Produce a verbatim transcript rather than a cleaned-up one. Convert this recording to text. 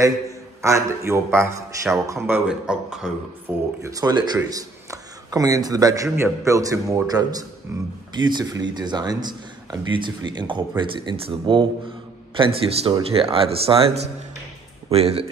And your bath shower combo with alcove for your toiletries. Coming into the bedroom, you have built-in wardrobes, beautifully designed and beautifully incorporated into the wall. Plenty of storage here either side with